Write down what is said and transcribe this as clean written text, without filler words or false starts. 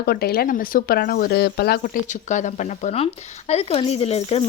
பலாக்கொட்டையில் நம்ம சூப்பரான ஒரு பலாக்கொட்டை சுக்கா தான் பண்ண போகிறோம். அதுக்கு வந்து இதில் இருக்கிற